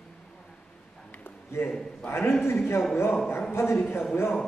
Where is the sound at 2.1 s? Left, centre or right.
Left.